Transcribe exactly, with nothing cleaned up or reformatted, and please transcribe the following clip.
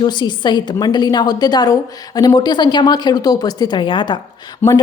જોશી સહિત મંડળીના હોદ્દેદારો અને મોટી સંખ્યામાં ખેડૂતો ઉપસ્થિત રહ્યા હતા. મંડળી.